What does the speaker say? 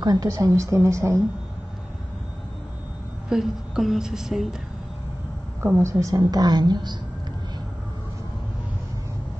¿Cuántos años tienes ahí? Pues como 60. Como 60 años.